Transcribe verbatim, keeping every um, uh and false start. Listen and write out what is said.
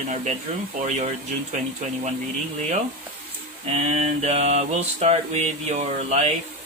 In our bedroom for your June twenty twenty-one reading, Leo. And uh, we'll start with your life.